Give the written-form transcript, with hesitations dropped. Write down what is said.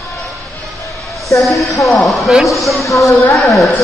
Second call, coach from Colorado.